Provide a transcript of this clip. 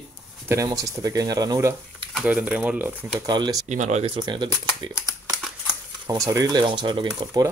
Tenemos esta pequeña ranura donde tendremos los distintos cables y manual de instrucciones del dispositivo. Vamos a abrirle y vamos a ver lo que incorpora.